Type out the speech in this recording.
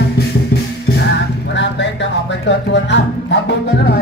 หัวหน้าเป๊กจะออกไปเชิญชวนเอ้าทำบุญกันหน่อย